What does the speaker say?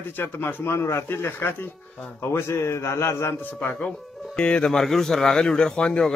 چېرته ماشومانو راتېل ښکاتي او اوس یې دا لار ځان ته صفا کوو. د ملګرو سره راغلي، ډېر خوند.